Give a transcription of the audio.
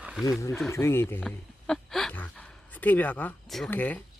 이것은 좀 조용히 돼. 자, 스테비아가 이렇게.